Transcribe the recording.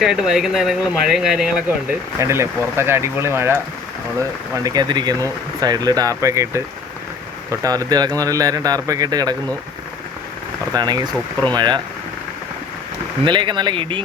ആയിട്ട് വൈകുന്നേരങ്ങളിൽ മഴയും കാര്യങ്ങളൊക്കെ ഉണ്ട്. കണ്ടില്ലേ, പുറത്തൊക്കെ അടിപൊളി മഴ. നമ്മൾ വണ്ടിക്കകത്തിരിക്കുന്നു, സൈഡിൽ ടാർപ്പൊക്കെ ഇട്ട് തൊട്ടടുത്ത് കിടക്കുന്നവരെല്ലാവരും ടാർപ്പൊക്കെ ഇട്ട് കിടക്കുന്നു. പുറത്താണെങ്കിൽ സൂപ്പർ മഴ. ഇന്നലെയൊക്കെ നല്ല ഇടിയും.